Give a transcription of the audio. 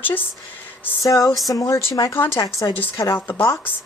So similar to my contacts, I just cut out the box.